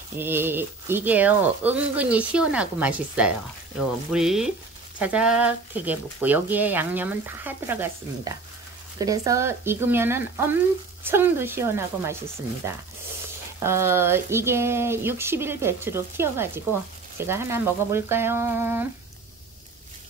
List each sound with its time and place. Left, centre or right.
0.2 s speech: centre
13.6 s speech: centre